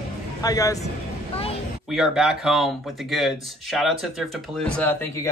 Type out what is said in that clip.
Hi guys. Bye. We are back home with the goods. Shout out to Thriftapalooza. Thank you guys.